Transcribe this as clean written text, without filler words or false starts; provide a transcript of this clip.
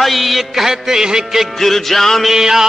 ये कहते हैं कि गिरजा में।